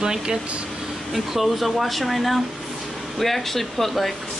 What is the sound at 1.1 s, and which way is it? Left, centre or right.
Speech, centre.